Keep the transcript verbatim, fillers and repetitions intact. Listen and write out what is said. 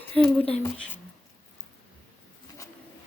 Ha, buradaymış.